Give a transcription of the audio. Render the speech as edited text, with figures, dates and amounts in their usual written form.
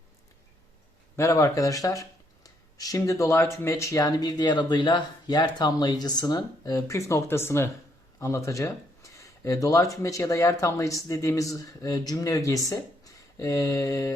Merhaba arkadaşlar. Şimdi dolay tümleç, yani bir diğer adıyla yer tamlayıcısının püf noktasını anlatacağım. Dolay tümleç ya da yer tamlayıcısı dediğimiz cümle ögesi.